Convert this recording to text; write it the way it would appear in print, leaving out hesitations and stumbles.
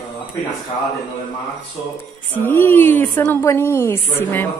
Appena scade, 9 marzo. Sì, sono buonissime.